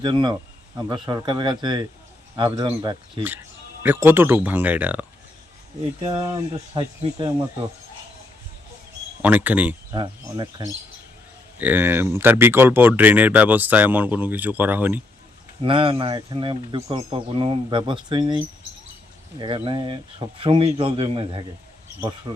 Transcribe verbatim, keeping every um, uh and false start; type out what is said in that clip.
জন্য আমরা সরকারের কাছে আবেদন রাখছি। এটা কতটুক ভাঙ্গা এটা? এটা আমরা ষাট মিটার মতো। অনেকখানি। হ্যাঁ, অনেকখানি। এ, তার বিকল্প ড্রেনের ব্যবস্থা এমন কোনো কিছু করা হয়নি? না না, এখানে বিকল্প কোনো ব্যবস্থাই নেই। এখানে সবসময় জল জমে থাকে বছর।